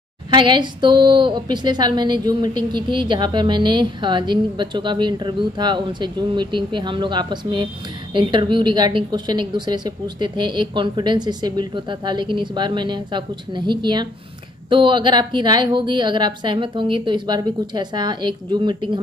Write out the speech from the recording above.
Hi guys, तो पिछले साल मैंने जूम मीटिंग की थी जहाँ पर मैंने जिन बच्चों का भी इंटरव्यू था उनसे जूम मीटिंग पे हम लोग आपस में interview regarding question एक दूसरे से पूछते थे, एक कॉन्फिडेंस इससे बिल्ड होता था। लेकिन इस बार मैंने ऐसा कुछ नहीं किया। तो अगर आपकी राय होगी, अगर आप सहमत होंगे तो इस बार भी कुछ ऐसा एक जूम मीटिंग हम।